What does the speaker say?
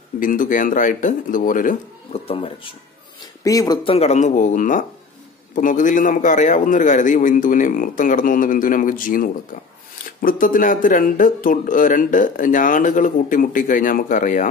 ബിന്ദു കേന്ദ്രമായിട്ട് ഇതുപോലൊരു വൃത്തം വരച്ചു. ഇപ്പം ഈ വൃത്തം കടന്നു പോകുന്ന, ഇപ്പൊ നോക്കിയതിൽ നമുക്ക് അറിയാവുന്ന ഒരു കാര്യം, ഈ ബിന്ദുവിനെ, വൃത്തം കടന്നു പോകുന്ന ബിന്ദുവിനെ നമുക്ക് ജി എന്ന് കൊടുക്കാം. വൃത്തത്തിനകത്ത് രണ്ട് ഞാണുകൾ കൂട്ടിമുട്ടിക്കഴിഞ്ഞാൽ നമുക്കറിയാം.